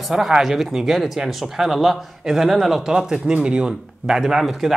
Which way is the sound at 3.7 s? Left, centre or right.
Centre.